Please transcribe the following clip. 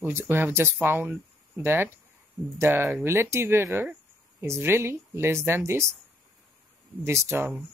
We have just found that the relative error is really less than this term.